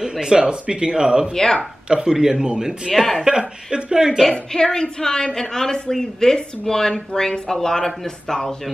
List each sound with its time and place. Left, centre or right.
0.1 s speech: right
1.3 s a woman's voice: centre
1.9 s speech: right
2.9 s speech: centre
3.3 s speech: right
4.3 s a woman's voice: left